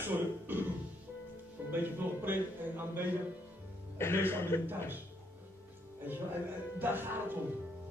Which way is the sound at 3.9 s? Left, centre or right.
Left.